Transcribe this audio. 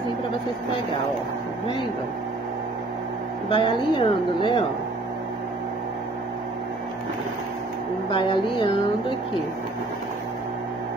Pra vocês pegar, ó, tá vendo? Vai alinhando, né, ó. Vai alinhando aqui.